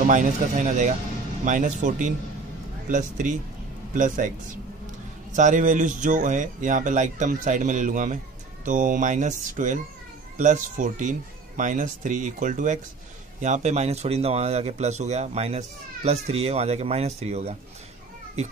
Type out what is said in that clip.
तो माइनस का साइन आ जाएगा, -14 plus 3 plus x। सारे वैल्यूज़ जो है यहाँ पे like term side में ले लूँगा मैं, तो -12 plus 14 minus 3 equal to x। यहाँ पे -14 था, वहाँ जाके प्लस हो गया, माइनस प्लस 3 है, वहाँ जाके -3 हो गया।